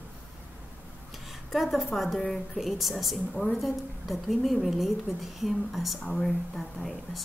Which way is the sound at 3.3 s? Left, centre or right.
Centre.